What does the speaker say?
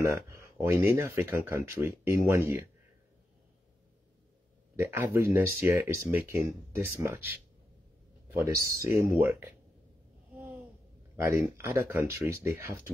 Or in any African country in 1 year. The average nurse here is making this much for the same work. But in other countries, they have to